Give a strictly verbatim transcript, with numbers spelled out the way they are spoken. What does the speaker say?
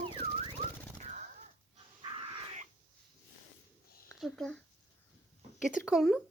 Burada. Getir kolunu.